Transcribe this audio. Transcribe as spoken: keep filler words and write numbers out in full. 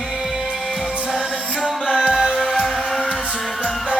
พอเธอนั้นเข้ามา ช่วยเติมเต็